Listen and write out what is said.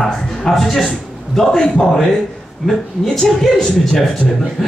A przecież do tej pory my nie cierpieliśmy dziewczyn.